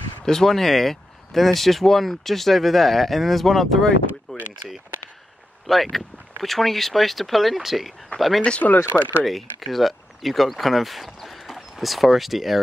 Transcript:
There's one here, then there's just one just over there, and then there's one up the road that we pulled into. Like, which one are you supposed to pull into? But I mean, this one looks quite pretty, because you've got kind of this foresty area.